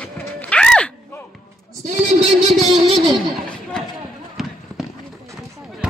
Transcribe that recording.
Ah! Stolen by number 11.